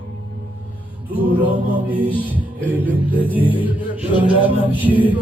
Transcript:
Duramam hiç, elimde değil, göremem ki.